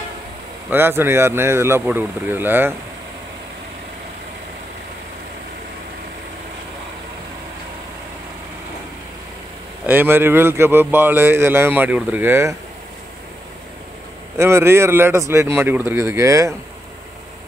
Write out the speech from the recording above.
மெகாசோனிக் horn இதெல்லாம் போட்டு கொடுத்துருக்கு இதில். அதே மாதிரி வீல் கப்பு, பாலு இதெல்லாமே மாட்டி கொடுத்துருக்கு. அதே மாதிரி rear latest light மாட்டி கொடுத்துருக்கு இதுக்கு.